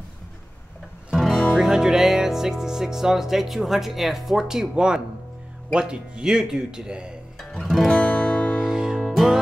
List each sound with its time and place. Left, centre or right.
1.1 s music: centre
5.7 s speech: centre
7.6 s music: centre
7.9 s guitar: left
8.5 s music: centre
8.9 s music: centre